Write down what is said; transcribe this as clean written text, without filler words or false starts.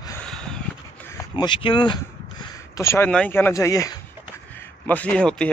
मुश्किल तो शायद ना ही कहना चाहिए, बस ये होती है।